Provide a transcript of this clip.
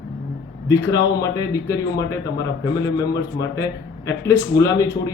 દીકરાઓ માટે, દીકરીઓ માટે, તમારા ફેમિલી મેમ્બર્સ માટે એટલીસ્ટ ગુલામી છોડી.